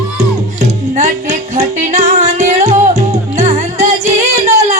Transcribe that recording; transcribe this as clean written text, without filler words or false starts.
Nut ખટના નેળો નંદજી નો.